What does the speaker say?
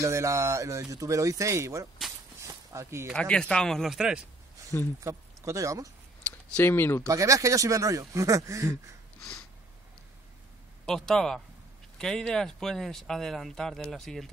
Lo de YouTube lo hice y bueno, aquí estamos. Aquí estamos los tres. ¿Cuánto llevamos? 6 minutos. Para que veas que yo sí me enrollo. Octava. ¿Qué ideas puedes adelantar de la siguiente?